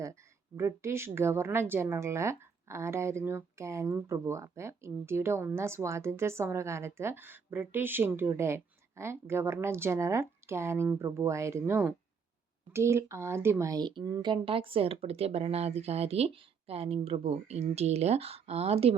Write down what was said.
British governor general ആരായിരുന്നു? Canning പ്രഭു. അപ്പോൾ ഇന്ത്യയുടെ ഒന്നാം സ്വാതന്ത്ര്യ സമരകാലത്ത് ബ്രിട്ടീഷ് ഇന്ത്യയുടെ ഗവർണർ ജനറൽ കാനിങ് പ്രഭു ആയിരുന്നു. ഇന്ത്യയിൽ ആദ്യമായി ഇൻകം ടാക്സ് ഏർപ്പെടുത്തിയ ഭരണാധികാരി കാനിങ് പ്രഭു. ഇന്ത്യയിൽ ആദ്യമായി.